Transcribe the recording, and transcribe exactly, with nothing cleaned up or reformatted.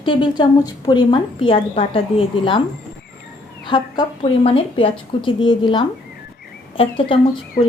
Table চামচ পরিমাণ পেঁয়াজ বাটা দিয়ে দিলাম। হাফ কাপ পরিমাণের পেঁয়াজ কুচি দিয়ে দিলাম। এক চা চামচ।